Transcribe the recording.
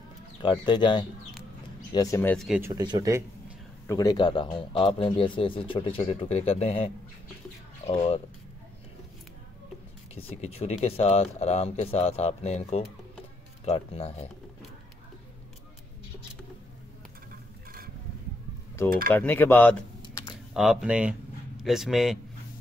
काटते जाएं। जैसे मैं इसके छोटे छोटे टुकड़े कर रहा हूँ, आपने भी ऐसे ऐसे छोटे छोटे टुकड़े करने हैं और किसी की छुरी के साथ आराम के साथ आपने इनको काटना है। तो काटने के बाद आपने इसमें।